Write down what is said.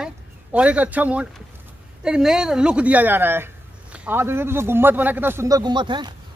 और एक अच्छा एक नए लुक दिया जा रहा है। आप देखिए तो जो गुम्बद बना, कितना सुंदर गुम्बद है।